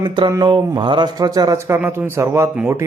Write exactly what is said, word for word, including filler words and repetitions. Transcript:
मित्रांनो, महाराष्ट्राच्या राजकारणातून सर्वात मोठी.